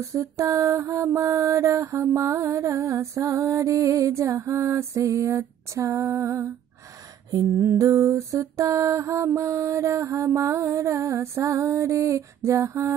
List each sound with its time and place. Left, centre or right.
0.0 s mantra: right